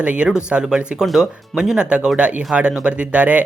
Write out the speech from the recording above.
ಎರಡು ಸಾಲು ಬಳಸಿಕೊಂಡು ಮಂಜುನಾಥ ಗೌಡ ಈ ಹಾಡನ್ನು ಬರೆದಿದ್ದಾರೆ.